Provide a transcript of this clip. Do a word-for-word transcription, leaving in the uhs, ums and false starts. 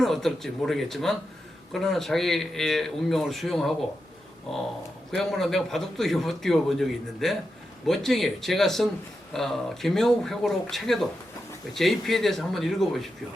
어떨지 모르겠지만 그러나 자기의 운명을 수용하고 어, 그 양반은 내가 바둑도 뛰어본 적이 있는데 멋쟁이에요. 제가 쓴 어, 김형욱 회고록 책에도 제이피에 대해서 한번 읽어보십시오.